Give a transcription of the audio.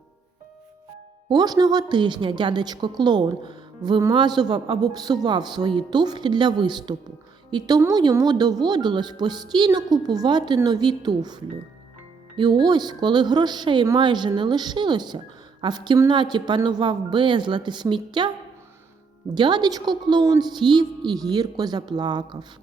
Кожного тижня дядечко Клоун вимазував або псував свої туфлі для виступу, і тому йому доводилось постійно купувати нові туфлі. І ось, коли грошей майже не лишилося, а в кімнаті панував безлад і сміття, дядечко Клоун сів і гірко заплакав.